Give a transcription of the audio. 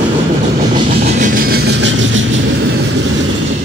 (no speech)